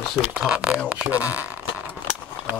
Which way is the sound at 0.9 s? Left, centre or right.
Right.